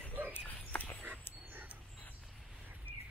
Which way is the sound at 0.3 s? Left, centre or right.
Left.